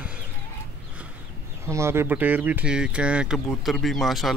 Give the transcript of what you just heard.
हमारे बटेर भी ठीक हैं, कबूतर भी माशाअल्लाह।